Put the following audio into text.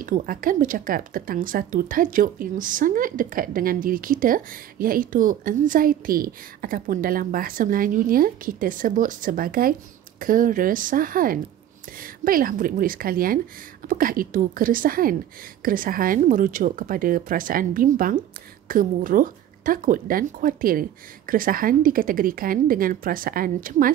Cikgu akan bercakap tentang satu tajuk yang sangat dekat dengan diri kita, iaitu anxiety ataupun dalam bahasa Melayunya kita sebut sebagai keresahan. Baiklah murid-murid sekalian, apakah itu keresahan? Keresahan merujuk kepada perasaan bimbang, gemuruh, takut dan khuatir. Keresahan dikategorikan dengan perasaan cemas.